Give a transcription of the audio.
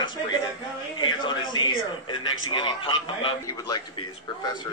Hands on his knees, and the next thing you know, he pop up. He would like to be his professor.